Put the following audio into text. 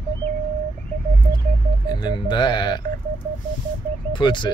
And then that puts it.